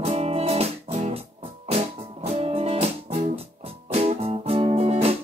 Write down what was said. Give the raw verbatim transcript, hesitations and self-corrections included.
(no speech)